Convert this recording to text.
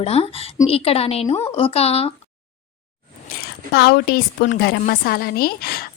ఇక్కడ నేను ఒక పావు టీ స్పూన్ గరం మసాలాని,